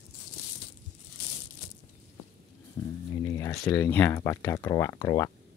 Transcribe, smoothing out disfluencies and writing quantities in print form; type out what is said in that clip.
Ini hasilnya pada keroak-keroak.